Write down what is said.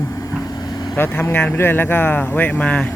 เราทำงานไปด้วยแล้วก็แวะมา